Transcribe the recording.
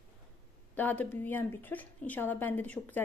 Daha da büyüyen bir tür. İnşallah bende de çok güzel.